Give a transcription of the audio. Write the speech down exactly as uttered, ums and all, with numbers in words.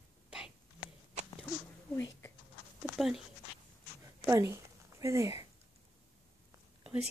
Fine. Don't want to wake the bunny. Bunny, over there. Oh, is